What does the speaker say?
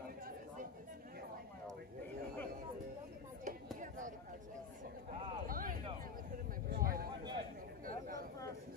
You have all the pouches. Mine apparently put in my bra. I forgot about.